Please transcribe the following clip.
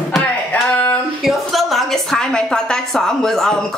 Alright, you know, for the longest time I thought that song was